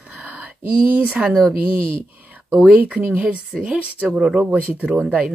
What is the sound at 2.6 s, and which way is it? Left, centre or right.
Speech, right.